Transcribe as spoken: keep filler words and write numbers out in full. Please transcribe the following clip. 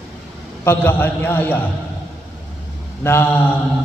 Pag-aanyaya ng